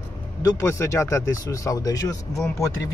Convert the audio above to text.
După săgeata de sus sau de jos vom potrivi.